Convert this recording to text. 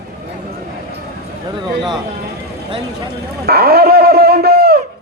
ఆరవ రౌండ్.